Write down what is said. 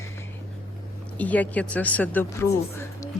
І як я це все допру.